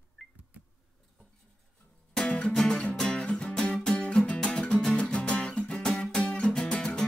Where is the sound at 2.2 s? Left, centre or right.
Centre.